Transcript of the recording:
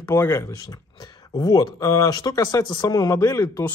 Предполагаю, точнее. Вот. Что касается самой модели, то